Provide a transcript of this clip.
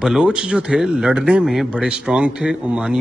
Bloch जो थे लड़ने में बड़े स्ट्रांग थे। ओमानी।